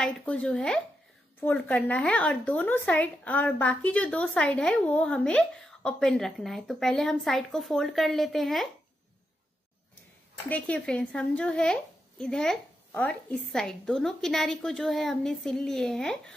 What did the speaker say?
Side को जो है फोल्ड करना है और दोनों साइड और बाकी जो दो साइड है वो हमें ओपन रखना है। तो पहले हम साइड को फोल्ड कर लेते हैं। देखिए फ्रेंड्स, हम जो है इधर और इस साइड दोनों किनारे को जो है हमने सिल लिए हैं।